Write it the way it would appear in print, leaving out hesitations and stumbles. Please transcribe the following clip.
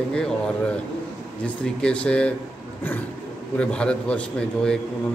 और जिस तरीके से पूरे भारतवर्ष में जो एक उन्होंने।